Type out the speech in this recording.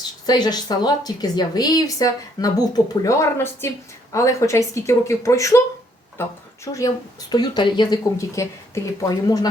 Цей же ж салат тільки з'явився, набув популярності, але хоча й скільки років пройшло, так, що ж я стою та язиком тільки теліпаю, можна.